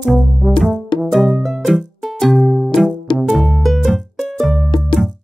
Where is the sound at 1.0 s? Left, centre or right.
Centre.